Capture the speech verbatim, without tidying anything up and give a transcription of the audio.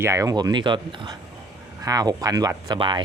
ๆของผมนี่ก็ ห้าหกพันวัตต์สบาย